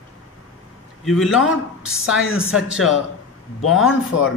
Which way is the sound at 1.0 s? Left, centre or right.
Centre.